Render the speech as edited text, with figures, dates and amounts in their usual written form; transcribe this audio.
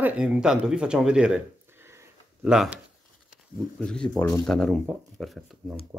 Intanto vi facciamo vedere questo qui si può allontanare un po', perfetto, non qua.